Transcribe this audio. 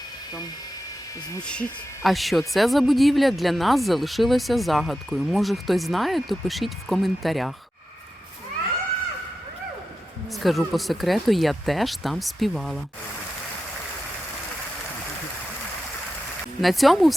Там звучить. А що це за будівля, для нас залишилося загадкою. Може, хтось знає, то пишіть в коментарях. Скажу по секрету, я теж там співала. На цьому